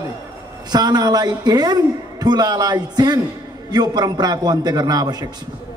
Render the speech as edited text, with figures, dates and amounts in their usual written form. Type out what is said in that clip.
सानालाई ऐन, ठुलालाई chain, यो परम्पराको अन्त्य गर्न आवश्यक छ।